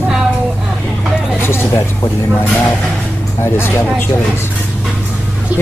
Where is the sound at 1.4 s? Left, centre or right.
Left.